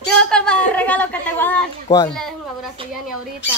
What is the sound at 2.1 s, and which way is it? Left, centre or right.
Speech, centre.